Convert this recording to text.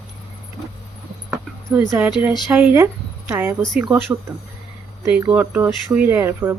তো ওই জায়গাটিরা সাইরে তাই বসি গস হতাম। তো এই গট শুইরে এরপরে।